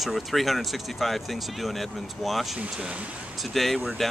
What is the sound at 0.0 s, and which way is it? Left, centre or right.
Speech, centre.